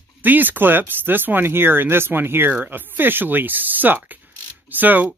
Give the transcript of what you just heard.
These clips, this one here and this one here, officially suck. So